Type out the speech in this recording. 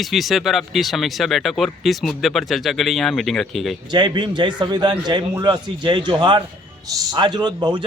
इस विषय पर आपकी समीक्षा बैठक और किस मुद्दे पर चर्चा के लिए यहाँ मीटिंग रखी गई? जय भीम, जय संविधान, जय मूलवासी, जय जोहार। आज रोज बहुजन।